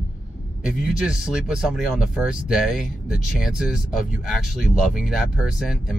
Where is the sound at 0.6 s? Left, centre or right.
Centre.